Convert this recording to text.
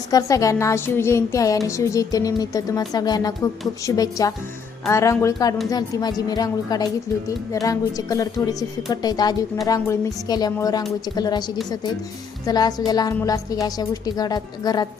नमस्कार सगळ्यांना, आज शिवजयंती आहे आणि शिवजयंतीनिमित्त तुम्हा सगळ्यांना खूप खूप शुभेच्छा. रांगोळी काढून झाली माझी, मी रांगोळी काढायला घेतली होती. तर रांगोळीचे कलर थोडेसे फिकट आहेत. आधी रांगोळी मिक्स केल्यामुळं रांगोळीचे कलर असे दिसत आहेत. चला असू द्या, लहान मुलं असले की अशा गोष्टी घरात.